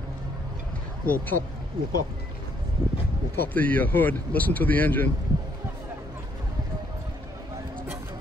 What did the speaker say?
We'll pop the hood, listen to the engine.